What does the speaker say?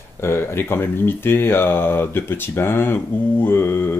Elle est quand même limitée à deux petits bains ou